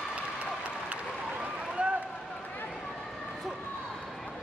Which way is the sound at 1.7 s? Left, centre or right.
Right.